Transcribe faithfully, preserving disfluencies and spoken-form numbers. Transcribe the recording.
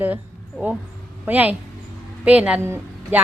โอ้พ่อใหญ่ เป็นอัน